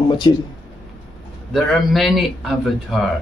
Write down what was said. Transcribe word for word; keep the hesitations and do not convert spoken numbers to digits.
Материи. There are many avatars.